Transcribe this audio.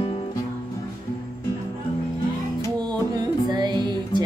Phút giây.